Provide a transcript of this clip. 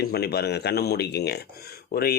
பண்ணி பாருங்கள். கண்ணை மூடிக்கிங்க. ஒரு